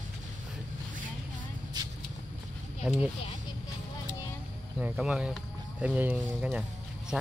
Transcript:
Em nè, cảm ơn em. Em như cả nhà.